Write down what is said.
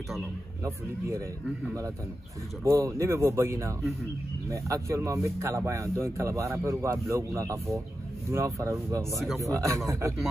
T'a la. N ka foli b'i yɛrɛ ye, an b'Ala tanu. Foli diyara. Bon, ne bɛ bɔ Bagina, mais actuellement n bɛ Kalaban yan. Donc Kalaban rappeur b'a bila u kunna k'a fɔ dunan faral'u kan quoi. Siga foyi t'a la o kuma.